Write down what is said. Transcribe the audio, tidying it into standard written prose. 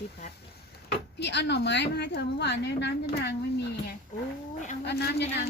พี่พัด พี่เอาหน่อไม้มาให้เธอเมื่อวานเนี่ยน้ำยะนางไม่มีไง โอ้ยเอา เอาน้ำยะนาง